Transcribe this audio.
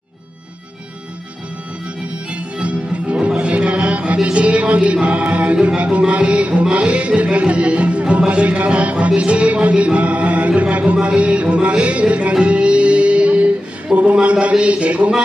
Upallay carajo, hapichiwankiman, ñuka kumari, kumari nirkani. Upallay carajo, hapichiwankiman, ñuka kumari, kumari nirkani. Ukumanta wichay.